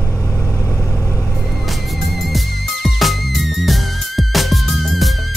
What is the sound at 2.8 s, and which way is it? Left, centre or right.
Music, centre.